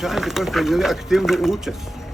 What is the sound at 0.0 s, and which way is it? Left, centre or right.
A man's voice, centre.